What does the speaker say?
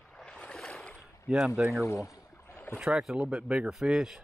Yum Dinger will attract a little bit bigger fish.